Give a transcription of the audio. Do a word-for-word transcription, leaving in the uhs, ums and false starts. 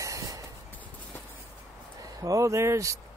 Oh, there's